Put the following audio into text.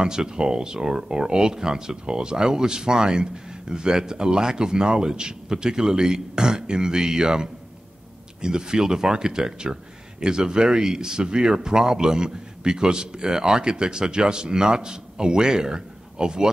Concert halls or old concert halls, I always find that a lack of knowledge, particularly in the field of architecture, is a very severe problem because architects are just not aware of what